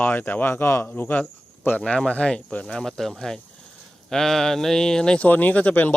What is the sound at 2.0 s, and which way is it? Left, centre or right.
Speech, left.